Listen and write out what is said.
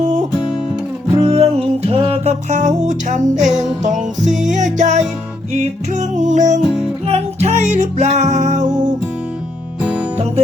เรื่องเธอกับเขาฉันเองต้องเสียใจ อีกครึ่งหนึ่งนั้นใช่หรือเปล่า ตั้งแต่